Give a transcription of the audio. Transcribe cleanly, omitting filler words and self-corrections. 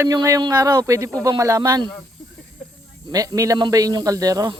Nyo ngayong araw, pwede po bang malaman? May laman ba inyong kaldero?